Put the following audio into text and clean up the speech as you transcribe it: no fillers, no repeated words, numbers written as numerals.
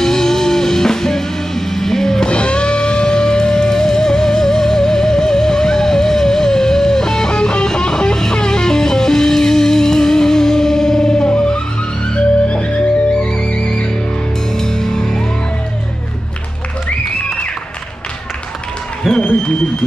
Yeah, thank you, thank you.